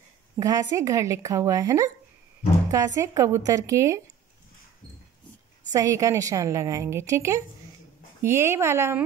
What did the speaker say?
घा से घर लिखा हुआ है ना, का से कबूतर के सही का निशान लगाएंगे, ठीक है। ये वाला हम।